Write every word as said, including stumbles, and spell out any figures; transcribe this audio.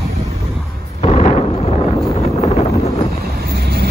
(no speech)